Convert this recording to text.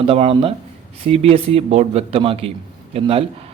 നിർബന്ധമാണെന്ന് CBSE board വ്യക്തമാക്കി. എന്നാൽ